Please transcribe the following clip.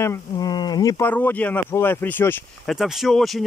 Не пародия на 4Life Research. Это все очень